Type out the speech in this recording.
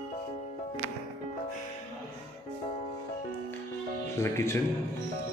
This is a kitchen.